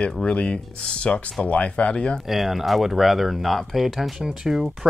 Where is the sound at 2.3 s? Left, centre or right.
Centre.